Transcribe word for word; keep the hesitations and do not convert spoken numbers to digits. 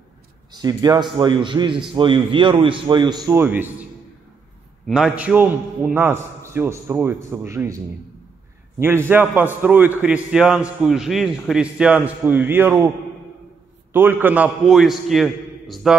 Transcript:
Себя, свою жизнь, свою веру и свою совесть. На чем у нас все строится в жизни? Нельзя построить христианскую жизнь, христианскую веру только на поиске здоровья.